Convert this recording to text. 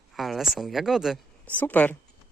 Ale są jagody. Super.